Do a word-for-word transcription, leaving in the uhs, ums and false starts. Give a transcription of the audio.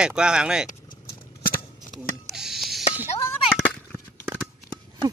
Qua Hoàng này.